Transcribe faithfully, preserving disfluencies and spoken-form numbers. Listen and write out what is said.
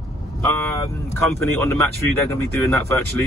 Um, company on the match view, they're gonna be doing that virtually.